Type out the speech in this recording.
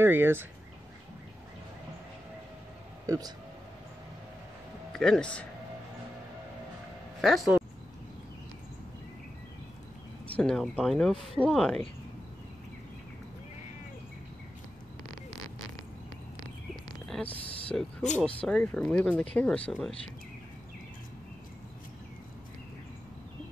There he is. Oops. Goodness. Fast little. It's an albino fly. That's so cool. Sorry for moving the camera so much.